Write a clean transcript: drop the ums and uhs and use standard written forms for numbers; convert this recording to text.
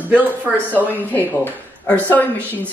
Built for a sewing table or sewing machine.